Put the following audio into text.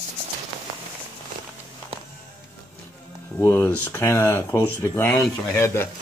Was kind of close to the ground, so I had to